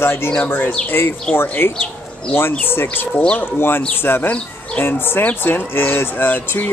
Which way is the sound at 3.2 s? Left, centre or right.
Left.